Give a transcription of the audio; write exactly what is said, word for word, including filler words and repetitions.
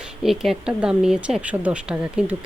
এই কেকটার দাম নিয়েছে একশো দশ টাকা, কিন্তু।